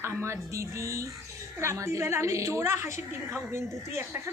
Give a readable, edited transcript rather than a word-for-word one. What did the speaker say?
আমার দিদি। রাত্রিবেলা আমি জোড়া হাঁসের ডিম খাবো, কিন্তু তুই একটা খাবি।